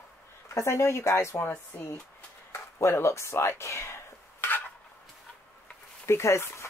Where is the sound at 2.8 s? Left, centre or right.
Left.